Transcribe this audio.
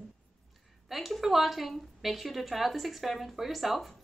Thank you for watching. Make sure to try out this experiment for yourself.